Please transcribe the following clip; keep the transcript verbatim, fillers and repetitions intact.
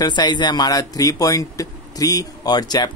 Exercise है हमारा three point three और चैप्टर।